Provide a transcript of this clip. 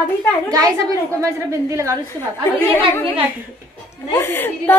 Guys अभी रुको, मैं जरा बिंदी लगा लूं, उसके बाद अभी ये काट। नहीं।